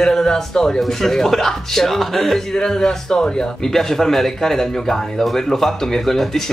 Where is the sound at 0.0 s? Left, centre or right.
Centre.